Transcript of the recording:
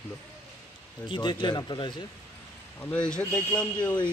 কি দেখলেন আপনারা এসে? আমরা এসে দেখলাম যে ওই